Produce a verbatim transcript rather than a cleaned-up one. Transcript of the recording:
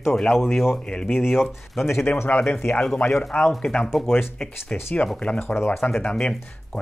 El audio, el vídeo, donde sí tenemos una latencia algo mayor, aunque tampoco es excesiva, porque la ha mejorado bastante también con